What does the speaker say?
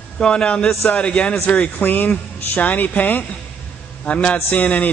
Going down this side again, it's very clean, shiny paint. I'm not seeing any